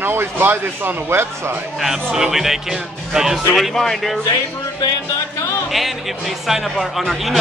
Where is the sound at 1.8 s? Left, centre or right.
Centre.